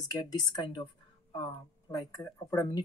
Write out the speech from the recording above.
Get this kind of like Opera Mini.